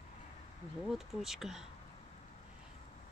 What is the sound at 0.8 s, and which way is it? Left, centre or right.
Speech, centre.